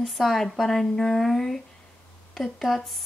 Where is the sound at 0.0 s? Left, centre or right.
Centre.